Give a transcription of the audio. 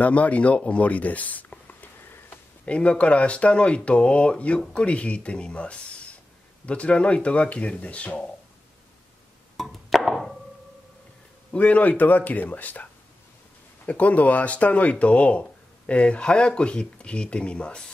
鉛の重りです。今から下の糸をゆっくり引いてみます。どちらの糸が切れるでしょう。上の糸が切れました。今度は下の糸を早く引いてみます。